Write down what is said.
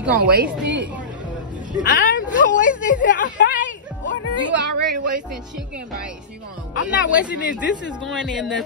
You going to waste it? I'm going to waste it. All right. Order it. You already wasting chicken bites. You going to waste I'm not wasting this. This is going in the